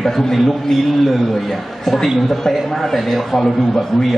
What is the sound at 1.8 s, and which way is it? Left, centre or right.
A man's voice, centre.